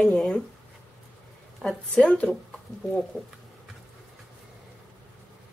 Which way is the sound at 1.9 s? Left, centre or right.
Centre.